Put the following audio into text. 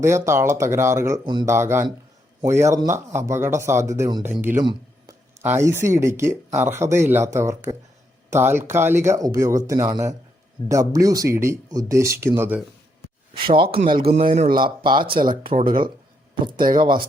ഹൃദയതാള തകരാറുകൾ ഉണ്ടാകാൻ ഉയർന്ന അപകട സാധ്യതയുണ്ടെങ്കിലും ICDക്ക് അർഹതയില്ലാത്തവർക്ക് താൽക്കാലിക ഉപയോഗത്തിനാണ് WCD ഉദ്ദേശിക്കുന്നത്. ഷോക്ക് നൽകുന്നതിനുള്ള പാച്ച് ഇലക്ട്രോഡുകൾ പ്രത്യേക.